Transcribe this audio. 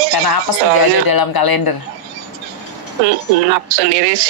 Karena apes tidak ada dalam kalender. Aku sendiri.